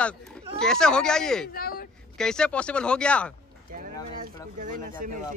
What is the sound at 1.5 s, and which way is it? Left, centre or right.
Speech, left.